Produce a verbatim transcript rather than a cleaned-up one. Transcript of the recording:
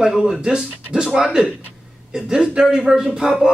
Like, oh, if this, this is why I did it. If this dirty version pop off.